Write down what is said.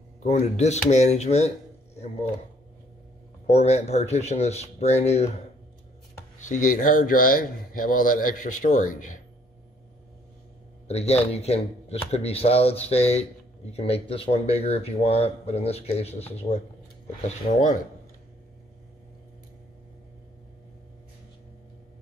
Go into disk management and we'll format and partition this brand new Seagate hard drive, have all that extra storage. But again, this could be solid state. You can make this one bigger if you want, but in this case, this is what the customer wanted.